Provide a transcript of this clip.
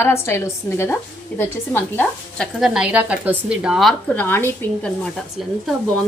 Style వస్తుంది కదా. ఇది వచ్చేసి మనకి ఇలా చక్కగా నైరా కట్ వస్తుంది. డార్క్ రాణి పింక్ అనమాట. అసలు ఎంత బాగుంది.